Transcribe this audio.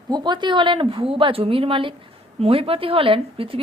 ভূপতি হলেন ভূ বা জমির মালিক, মহীপতি হলেন পৃথিবী।